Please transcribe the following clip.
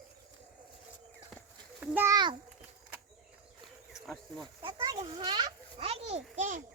দাও। আসছি মা। হ্যাঁ।